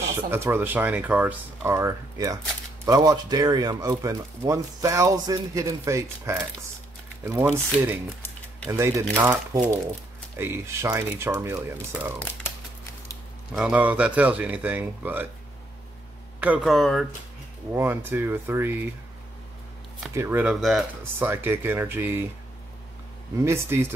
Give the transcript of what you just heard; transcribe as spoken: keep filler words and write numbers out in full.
Awesome. That's where the shiny cards are, yeah. But I watched Darium open one thousand Hidden Fates packs in one sitting, and they did not pull a shiny Charmeleon, so I don't know if that tells you anything, but code card, one, two, three. Get rid of that psychic energy. Misty's.